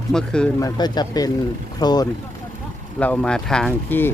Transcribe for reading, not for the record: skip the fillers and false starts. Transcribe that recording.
เมื่อคืนมันก็จะเป็นโคลน เรามาทางที่